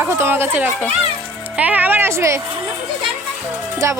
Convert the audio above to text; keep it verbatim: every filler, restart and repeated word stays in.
রাখো, তোমার কাছে রাখো। হ্যাঁ হ্যাঁ, আবার আসবে, যাবো।